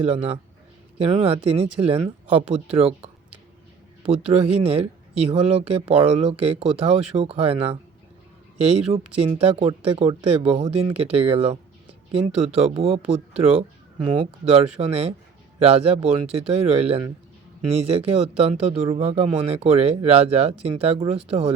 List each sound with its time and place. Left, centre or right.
0.0 s speech: right